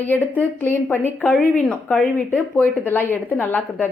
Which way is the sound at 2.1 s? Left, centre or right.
Left.